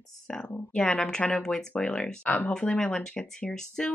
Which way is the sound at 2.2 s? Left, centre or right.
Left.